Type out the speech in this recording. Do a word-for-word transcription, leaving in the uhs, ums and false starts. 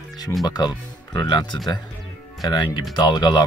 Şimdi bakalım rölantide herhangi bir dalgalanma.